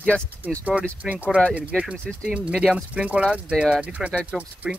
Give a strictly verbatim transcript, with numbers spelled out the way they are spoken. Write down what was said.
Just installed sprinkler irrigation system, medium sprinklers. There are different types of sprinklers.